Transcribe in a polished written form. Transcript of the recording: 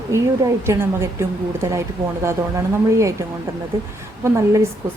ഈ ഒരു ഐറ്റമാണ് നമുക്ക് ഏറ്റവും കൂടുതലായിട്ട് പോകുന്നത്. അതുകൊണ്ടാണ് നമ്മൾ ഈ ഐറ്റം കൊണ്ടുവരുന്നത്. അപ്പോൾ നല്ല വിസ്കോസ്.